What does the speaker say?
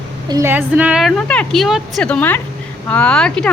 লেজ নাড়ানোটা কি হচ্ছে তোমার? কি?